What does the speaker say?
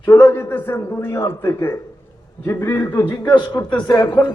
চলে যেতেছেন দুনিয়ার থেকে। জিবরিল তো জিজ্ঞেস করতেছে এখন।